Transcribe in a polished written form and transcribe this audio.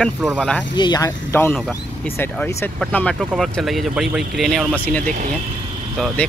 Floor वाला है ये यहाँ डाउन होगा इस साइड। और इस साइड पटना मेट्रो का वर्क चल रही है, जो बड़ी बड़ी क्रेनें और मशीनें देख रही हैं, तो देख।